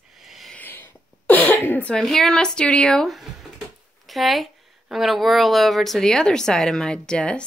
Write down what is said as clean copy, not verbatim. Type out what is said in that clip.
So I'm here in my studio. Okay, I'm going to whirl over to the other side of my desk.